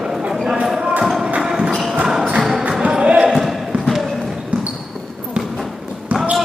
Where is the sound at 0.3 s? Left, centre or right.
Centre.